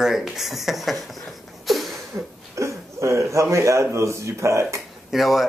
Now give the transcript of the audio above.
Great. Alright, how many Advils did you pack? You know what?